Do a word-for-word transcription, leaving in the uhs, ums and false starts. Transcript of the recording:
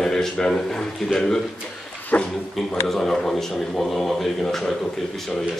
Felmérésben kiderült, mint, mint majd az anyagban is, amit gondolom a végén a sajtó képviselője.